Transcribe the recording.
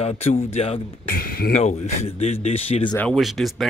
Y'all too, y'all, no, this shit is, I wish this thing.